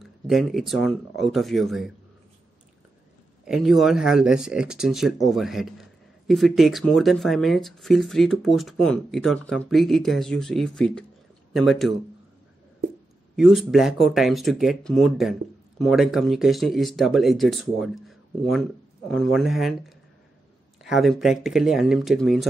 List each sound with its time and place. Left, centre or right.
0.0 s a man's voice: centre
3.4 s a man's voice: centre
13.4 s a man's voice: centre
20.8 s a man's voice: centre